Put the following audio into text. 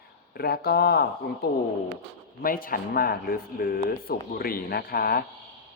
แล้วก็หลวงปู่ไม่ฉันหมากหรือสูบบุหรี่นะคะ